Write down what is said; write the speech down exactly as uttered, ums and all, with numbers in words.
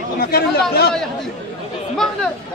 مكارم الأخلاق. اسمعنا.